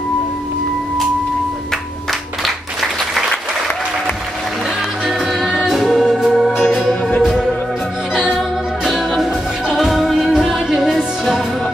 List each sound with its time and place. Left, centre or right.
2.4 s applause: centre
5.0 s music: centre